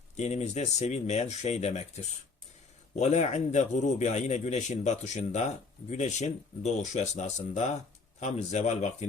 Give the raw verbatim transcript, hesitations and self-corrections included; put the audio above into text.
Dinimizde sevilmeyen şey demektir. Ve la inde gurubiha, yine güneşin batışında, güneşin doğuşu esnasında, tam zeval vaktinde.